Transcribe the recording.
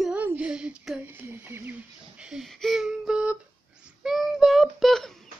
Bob. Bob.